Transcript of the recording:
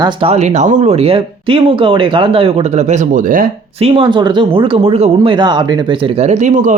ஸ்டாலின் அவங்களுடைய திமுகவுடைய கலந்தாய்வு கூட்டத்தில் பேசும்போது சீமான் சொல்றது முழுக்க முழுக்க உண்மைதான் அப்படின்னு பேசியிருக்காரு. திமுக.